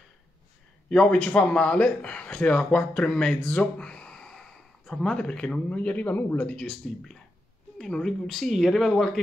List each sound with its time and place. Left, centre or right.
0.8 s a man's voice: centre
3.4 s a sound: left; by 5.1 s centre
5.1 s a man's voice: left
7.9 s speech: centre
8.5 s speech: centre